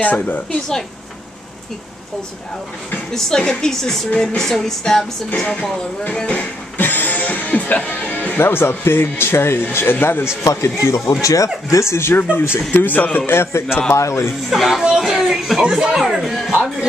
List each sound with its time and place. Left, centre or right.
0.0 s a woman's voice: left
3.1 s speech: centre
6.2 s speech: left
6.8 s music: left
8.4 s speech: left
10.4 s speech: left
12.7 s a woman's voice: left
13.3 s a man's voice: left
13.9 s speech: left
14.5 s speech: centre
15.6 s speech: centre
16.0 s speech: centre